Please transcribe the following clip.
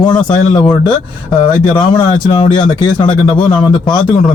போன சைலண்டில் போட்டு வைத்தியர் ராமன் அர்ச்சனாவுடைய அந்த கேஸ் நடக்கின்ற போது நான் வந்து பார்த்து கொண்டு.